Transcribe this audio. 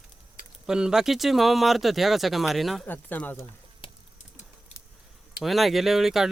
पण बाकीची मावा मारतात, ह्या कसा काय मारीना? रात्रीचा मारतो. होय ना, गेल्या वेळी काढ.